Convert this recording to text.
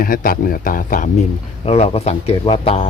ให้ตัดเหนือตา 3 มิล แล้วเราก็สังเกตว่าตา